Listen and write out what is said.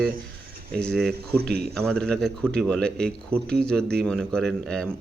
এই যে খুঁটি, আমাদের এলাকায় খুঁটি বলে, এই খুঁটি যদি মনে করেন।